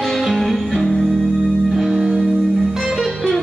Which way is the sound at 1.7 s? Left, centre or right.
Centre.